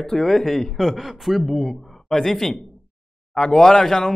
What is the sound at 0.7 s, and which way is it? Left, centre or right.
A man's voice, centre.